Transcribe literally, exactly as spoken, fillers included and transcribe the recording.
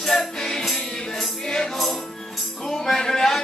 Ще ти її не скинув, куме, глянь.